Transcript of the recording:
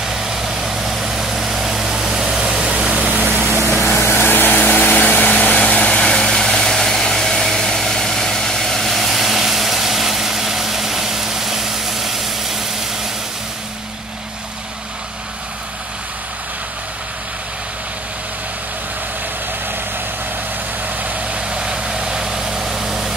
(no speech)